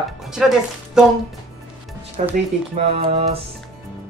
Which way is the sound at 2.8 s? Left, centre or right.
Right.